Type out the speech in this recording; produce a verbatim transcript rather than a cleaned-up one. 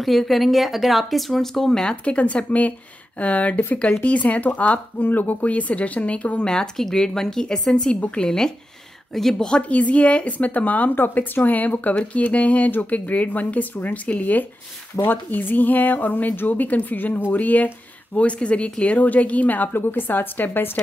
Clear करेंगे। अगर आपके स्टूडेंट्स को मैथ के कंसेप्ट में डिफ़िकल्टीज़ हैं तो आप उन लोगों को ये सजेशन दें कि वो मैथ की ग्रेड वन की S N C book ले लें। ये बहुत इजी है, इसमें तमाम टॉपिक्स जो हैं वो कवर किए गए हैं जो कि ग्रेड वन के स्टूडेंट्स के लिए बहुत इजी हैं और उन्हें जो भी कंफ्यूजन हो रही है वो इसके ज़रिए क्लियर हो जाएगी। मैं आप लोगों के साथ step by step.